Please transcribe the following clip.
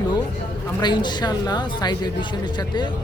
আমরা ইনশাল্লাহ সাইদ এভিয়েশনের সাথে।